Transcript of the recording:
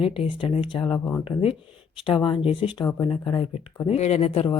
Taste అనేది చాలా బాగుంటుంది. స్టవ్ ఆన్ చేసి స్టవ్ పైన కడాయి పెట్టుకొని వేడైన తర్వాత.